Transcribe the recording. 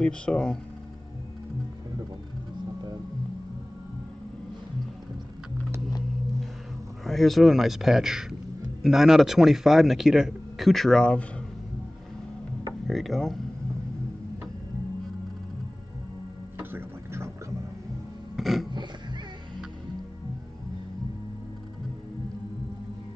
Believe so. Heard of them. It's not bad. All right, here's another nice patch. 9 out of 25, Nikita Kucherov. Here you go. Looks like a Mike Trout coming up.